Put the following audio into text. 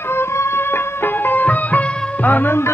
आनंद।